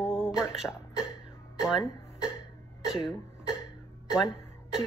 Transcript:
Workshop. 1, 2, 1, 2.